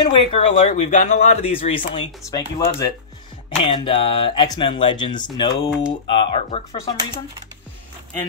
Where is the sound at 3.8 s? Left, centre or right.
Left.